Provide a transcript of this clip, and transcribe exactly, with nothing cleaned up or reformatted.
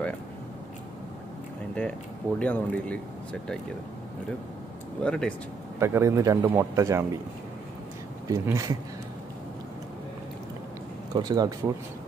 അതിന്റെ പൊടിയാണ് ഇതിൽ സെറ്റാക്കിയത്, ഒരു വേറെ ടേസ്റ്റ്. മുട്ടക്കറിയിൽ നിന്ന് രണ്ട് മുട്ട ചാമ്പി, പിന്നെ കുറച്ച് കട്ട് ഫ്രൂട്ട്സ്.